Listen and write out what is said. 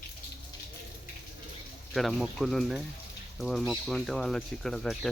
ఇక్కడ మొక్కులు ఉన్నాయి. ఎవరు మొక్కు ఉంటే వాళ్ళు వచ్చి ఇక్కడ కట్టే.